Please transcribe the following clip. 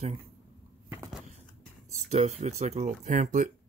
Stuff. It's like a little pamphlet.